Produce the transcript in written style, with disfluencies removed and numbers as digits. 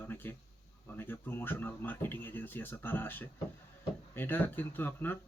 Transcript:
অনেকে অনেকে promotional marketing agency আছে, তারা আসে। এটা কিন্তু আপনার।